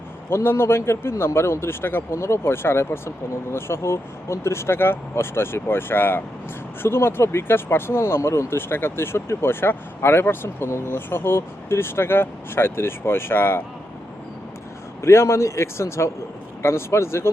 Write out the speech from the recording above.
অন্যান্য ব্যাংকের পিন নাম্বারে 29 টাকা 15 পয়সা, 2.5% প্রণোদনা সহ 29 টাকা 88 পয়সা। শুধুমাত্র বিকাশ পার্সোনাল নাম্বারে 29 টাকা 63 পয়সা, 2.5% প্রণোদনা সহ 30 টাকা 37 পয়সা। রিয়া money exchange transfer যে কোনো।